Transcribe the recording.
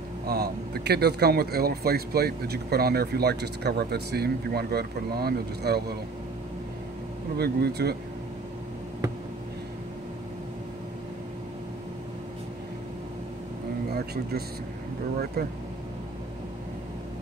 The kit does come with a little faceplate that you can put on there if you like, just to cover up that seam. If you want to go ahead and put it on, you'll just add a little bit of glue to it. And actually just go right there.